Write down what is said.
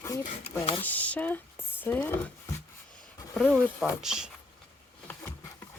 І перше це прилипач.